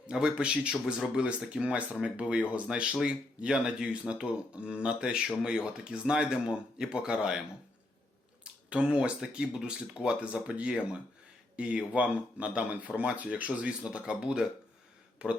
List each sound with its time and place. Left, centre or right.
0.1 s a man's voice: centre
8.7 s a man's voice: centre